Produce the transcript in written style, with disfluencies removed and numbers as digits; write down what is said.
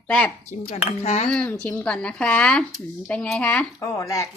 แซ่บ ชิมก่อนนะคะ ชิมก่อนนะคะเป็นไงคะ โอ้แหลก